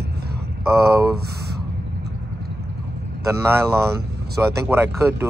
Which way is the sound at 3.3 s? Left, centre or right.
Centre.